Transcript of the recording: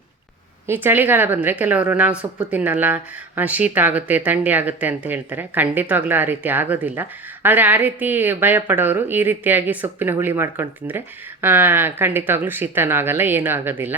ಈ ಚಳಿಗಾಲ ಬಂದರೆ ಕೆಲವರು ನಾವು ಸೊಪ್ಪು ತಿನ್ನಲ್ಲ, ಶೀತ ಆಗುತ್ತೆ, ಥಂಡಿ ಆಗುತ್ತೆ ಅಂತ ಹೇಳ್ತಾರೆ. ಖಂಡಿತವಾಗ್ಲೂ ಆ ರೀತಿ ಆಗೋದಿಲ್ಲ. ಆದರೆ ಆ ರೀತಿ ಭಯಪಡೋರು ಈ ರೀತಿಯಾಗಿ ಸೊಪ್ಪಿನ ಹುಳಿ ಮಾಡ್ಕೊಂಡು ತಿಂದರೆ ಖಂಡಿತವಾಗ್ಲೂ ಶೀತನೂ ಆಗಲ್ಲ, ಏನೂ ಆಗೋದಿಲ್ಲ.